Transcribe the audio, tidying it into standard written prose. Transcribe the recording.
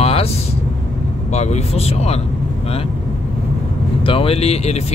Mas o bagulho funciona, né? Então ele fica.